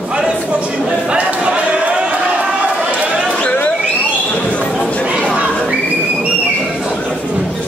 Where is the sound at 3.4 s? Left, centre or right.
Left.